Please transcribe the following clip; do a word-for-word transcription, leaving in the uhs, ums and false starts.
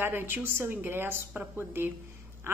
Garantir o seu ingresso para poder.